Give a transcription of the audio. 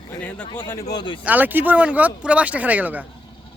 আলা কি পরিমাণ গদ, পুরো বাসটা খারাপ গেল গা।